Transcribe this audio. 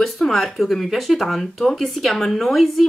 Questo marchio che mi piace tanto, che si chiama Noisy.